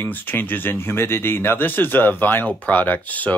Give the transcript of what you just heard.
Changes in humidity. Now this is a vinyl product, so